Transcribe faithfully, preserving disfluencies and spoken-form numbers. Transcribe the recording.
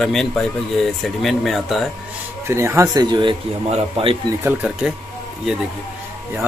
Main pipe है, ये sediment में आता है। फिर यहाँ से जो है कि हमारा पाइप निकल करके ये देखिए यहाँ।